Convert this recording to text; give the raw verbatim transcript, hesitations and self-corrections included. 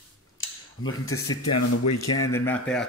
I'm looking to sit down on the weekend and map out